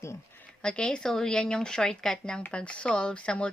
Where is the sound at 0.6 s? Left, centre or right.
Centre.